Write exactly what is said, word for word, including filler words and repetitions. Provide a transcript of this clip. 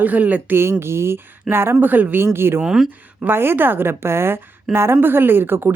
கால்களில் தேங்கி நரம்புகள் வீங்கிரும். வயதாகிறப்ப நரம்புகளில் இருக்கக்கூடிய.